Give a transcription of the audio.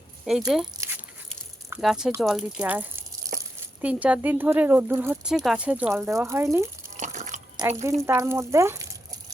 এই যে গাছে জল দিতে, আর 3-4 দিন ধরে রোদ্দুর হচ্ছে, গাছে জল দেওয়া হয়নি। একদিন তার মধ্যে।